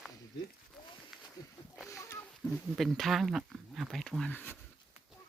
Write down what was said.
มันเป็นทางเนาะเอาไปตรงนั้น